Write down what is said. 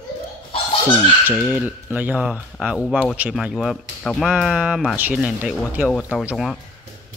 Xum tsev los yog ua vaj ua tsev mas yuav tau maj mam siab ntev ua thiaj ua tau zoo.